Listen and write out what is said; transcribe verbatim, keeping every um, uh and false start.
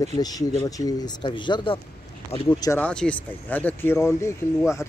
داك الشيء دابا تيسقي في الجرده، غتقول انت راه تيسقي، هذاك كيروندي كل واحد.